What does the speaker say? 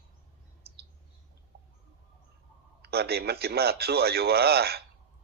วันนี้มันสิมาซั่วอยู่วะ